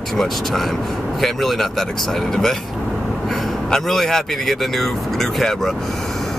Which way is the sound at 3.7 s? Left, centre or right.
Centre.